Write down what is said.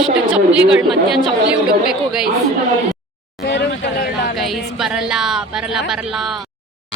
ಇಷ್ಟು ಚಪ್ಪಲಿಗಳ ಮಧ್ಯ ಚಪ್ಪಲಿ ಹುಡುಕ್ಬೇಕು ಗೈಸ್. ಗೈಸ್, ಬರಲ್ಲ, ಬರಲ್ಲ, ಬರಲ್ಲ.